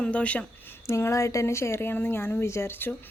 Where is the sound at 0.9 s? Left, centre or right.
Left.